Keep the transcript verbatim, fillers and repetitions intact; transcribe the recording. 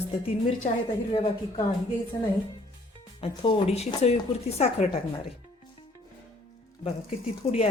तर तीन मिरच्या आहेत हिरव्या, बाकी काही घ्यायचं नाही. आणि थोडीशी चवीपुरती साखर टाकणार आहे. बघा किती थोडी.